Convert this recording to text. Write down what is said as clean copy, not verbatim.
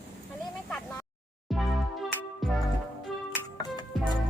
ฮารี่ไม่กัดน้อง